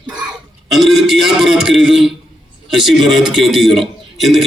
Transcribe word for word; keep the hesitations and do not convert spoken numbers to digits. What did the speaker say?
ಅಂದ್ರೆ ಇದಕ್ಕೆ ಯಾವ ಬರ ಅಂತ ಕರೀದು? ಹಸಿ ಬರ ಅಂತ ಕೇಳ್ತಿದ್ವಿ ನಾವು. ಹಿಂದಕ್ಕೆ.